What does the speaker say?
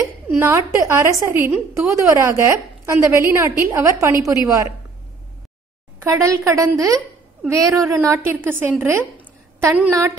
நாட்டு அரசரின் தூதுவராக அந்த வெளிநாட்டில் அவர் பணிபுரிவார். கடல் கடந்து வேறொரு நாட்டிற்கு சென்று தன் நாட்டு